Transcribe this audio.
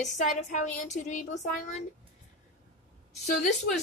This side of how he entered Rebirth Island. So this was